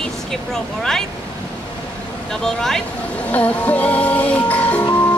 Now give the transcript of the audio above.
Skip rope, alright? Double right. A break.